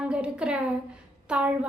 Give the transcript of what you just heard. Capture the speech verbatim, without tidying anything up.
அங்கே இருக்கிற தாழ்வாரம்.